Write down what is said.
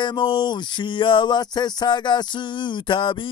も幸せ探す旅。